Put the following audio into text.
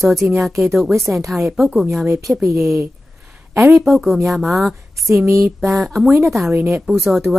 ဇော်ကြီးများကဲ့သို့ဝတ်ဆင်ထားတဲ့ပုဂ္ဂိုလ်များပဲဖြစ်ပေတယ်။အဲဒီပုဂ္ဂိုလ်များမှာစီမီပန်းအမွှေးနံ့သာတွေနဲ့ပူဇော်သူ